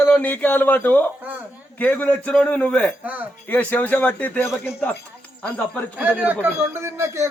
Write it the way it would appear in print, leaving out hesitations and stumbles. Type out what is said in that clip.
నీకే అలవాటు, కేకు తెచ్చినోడు నువ్వే. ఇక శంశ బట్టి తేపకింత అంత అప్పరించుకుంటే రెండు తిన్న కేకు.